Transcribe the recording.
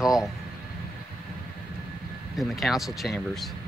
Hall in the council chambers.